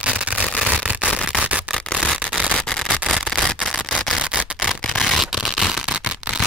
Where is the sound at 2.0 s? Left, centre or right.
Right.